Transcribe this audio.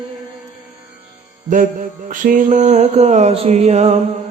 ദക്ഷിണകാശിയാം.